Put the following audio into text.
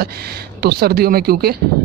तो सर्दियों में क्योंकि।